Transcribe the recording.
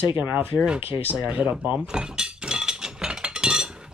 Taking them out here in case like I hit a bump.